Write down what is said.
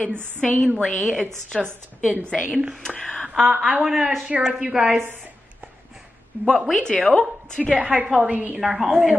Insanely, it's just insane. I want to share with you guys what we do to get high quality meat in our home. And